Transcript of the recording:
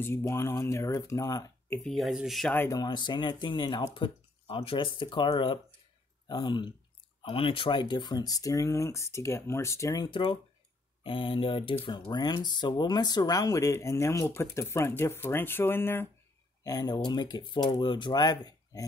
You want on there. If not, if you guys are shy, don't want to say nothing, then I'll dress the car up. I want to try different steering links to get more steering throw and different rims. So we'll mess around with it, and then we'll put the front differential in there, and we'll make it four-wheel drive.